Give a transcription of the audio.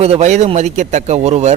வயது மதிக்கத்தக்க ஒருவர்.